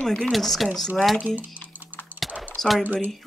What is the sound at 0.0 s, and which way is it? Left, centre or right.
Speech, centre.